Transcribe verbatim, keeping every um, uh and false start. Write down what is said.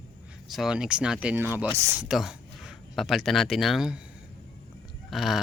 So next natin mga boss, ito. Papalitan natin ng uh,